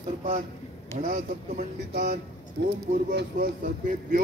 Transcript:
सर्पान् फणा सप्तमण्डितान्। ओम पूर्व स्व सर्पेभ्यो।